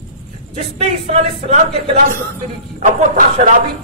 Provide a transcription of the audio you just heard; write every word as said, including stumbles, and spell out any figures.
जिसने ईसा अलैहिस्सलाम के खिलाफ मुखबिरी की। अब वो था शराबी।